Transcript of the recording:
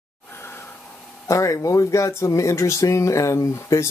Alright, well, we've got some interesting and